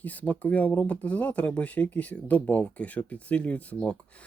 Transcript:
Якісь смакові ароматизатори або ще якісь добавки, що підсилюють смак.